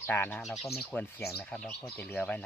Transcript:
ตานะเราก็ไม่ควรเสี่ยงนะครับ เราก็จะเหลือไว้นะ